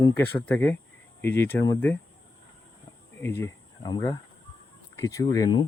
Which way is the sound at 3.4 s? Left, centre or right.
Centre.